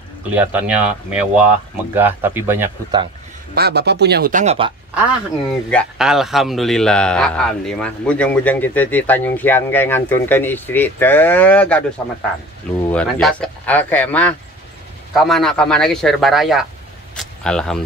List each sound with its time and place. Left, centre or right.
0.3 s speech: centre
3.5 s speech: right
5.7 s speech: centre
12.8 s speech: centre